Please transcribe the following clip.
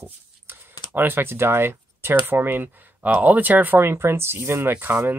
Cool. Unexpected Die, Terraforming. All the Terraforming prints, even the commons,